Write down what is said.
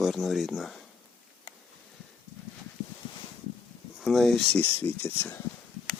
Гарно рідна. В неї всі світяться.